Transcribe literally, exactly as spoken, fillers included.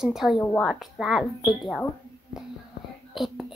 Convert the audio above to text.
Until you watch that video. It